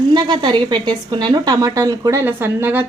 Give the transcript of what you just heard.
సన్నగా తరిగి పెట్టేసుకున్నాను. టమాటాలను కూడా ఇలా సన్నగా